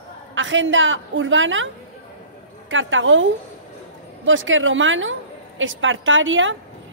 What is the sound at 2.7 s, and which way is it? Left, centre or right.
A man's voice, right.